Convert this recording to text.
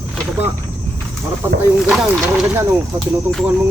Pababa. Para pantay yung ganyan, parang ganyan oh, sa tinutungtungan mong.